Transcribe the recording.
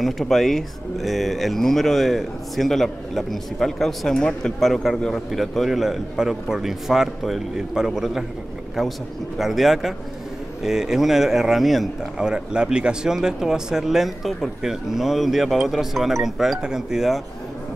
En nuestro país, el número de, siendo la principal causa de muerte, el paro cardiorrespiratorio, el paro por infarto, el paro por otras causas cardíacas, es una herramienta. Ahora, la aplicación de esto va a ser lento porque no de un día para otro se van a comprar esta cantidad.